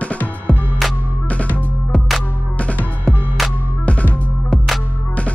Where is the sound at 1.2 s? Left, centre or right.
Centre.